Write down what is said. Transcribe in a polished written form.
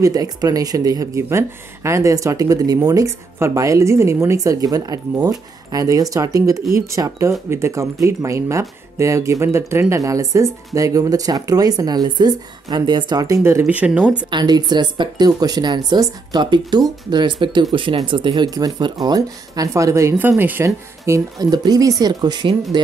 With the explanation they have given, and they are starting with the mnemonics. For biology, the mnemonics are given at more, and they are starting with each chapter with the complete mind map. They have given the trend analysis, they have given the chapter wise analysis, and they are starting the revision notes and its respective question answers. Topic 2, the respective question answers they have given for all. And for your information, in the previous year question, they